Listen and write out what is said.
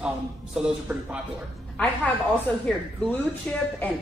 So those are pretty popular. I have also here glue chip and